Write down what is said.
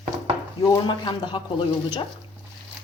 Yoğurmak hem daha kolay olacak.